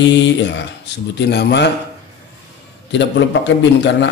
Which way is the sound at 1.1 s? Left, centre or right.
Left.